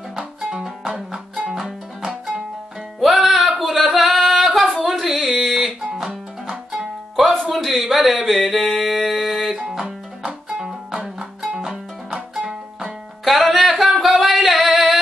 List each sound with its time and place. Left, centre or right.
0.7 s music: centre
3.8 s singing: centre
5.4 s music: centre
7.2 s a sound: centre
9.6 s music: centre
11.0 s music: right
13.2 s music: centre
13.9 s singing: centre